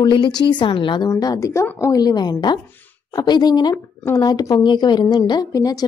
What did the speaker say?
ഉള്ളിൽ ചീസാണല്ലോ, അതുകൊണ്ട് അധികം ഓയിൽ വേണ്ട. അപ്പോൾ ഇതിങ്ങനെ നന്നായിട്ട് പൊങ്ങിയൊക്കെ വരുന്നുണ്ട്. പിന്നെ.